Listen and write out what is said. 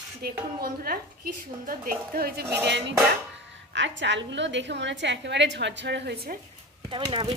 দেখুন বন্ধুরা, কি সুন্দর দেখতে হয়েছে বিরিয়ানিটা, আর চালগুলো দেখে মনে হচ্ছে একেবারে ঝরঝরে হয়েছে। এটা আমি নামিয়ে।